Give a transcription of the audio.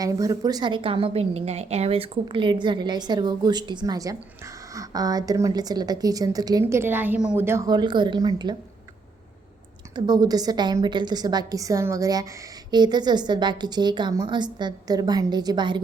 आणि भरपूर सारे कामं पेंडिंग आहे. यावेळेस खूप लेट झालेलं आहे सर्व गोष्टीच माझ्या. तर म्हटलं चला आता किचनचं क्लीन केलेलं आहे, मग उद्या हॉल करेल म्हटलं. तर बघू जसं टाईम भेटेल तसं. बाकी सण वगैरे येतच असतात, बाकीचेही कामं असतात. तर भांडे जे बाहेर.